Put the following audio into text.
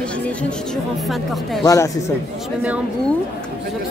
Les gilets jaunes, je suis toujours en fin de cortège. Voilà, c'est ça. Je me mets en bout.